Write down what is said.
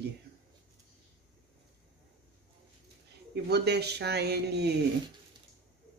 E vou deixar ele.